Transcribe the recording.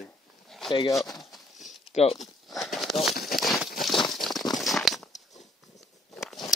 Okay, go. Go. Go.